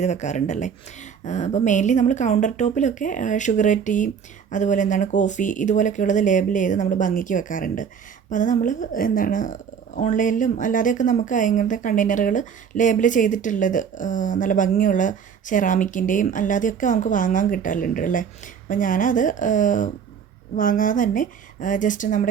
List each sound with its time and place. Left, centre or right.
0.0 s a woman's voice: left